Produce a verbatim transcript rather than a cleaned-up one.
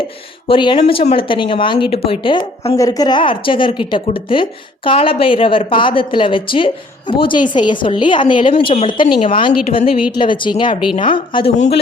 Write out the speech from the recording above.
ஒரு எலுமிச்சம்பழத்தை நீங்கள் வாங்கிட்டு போயிட்டு அங்கே இருக்கிற அர்ச்சகர்கிட்ட கொடுத்து காலபைரவர் பாதத்தில் வச்சு பூஜை செய்ய சொல்லி அந்த எலுமிச்சம்பழத்தை நீங்கள் வாங்கிட்டு வந்து வீட்டில் வச்சீங்க அப்படின்னா அது உங்களுக்கு.